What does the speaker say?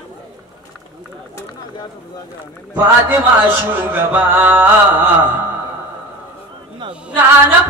Fatima shugaba. Nana.